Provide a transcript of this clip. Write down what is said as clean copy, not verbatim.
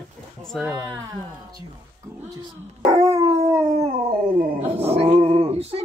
Say hello. God, you are gorgeous. You sing.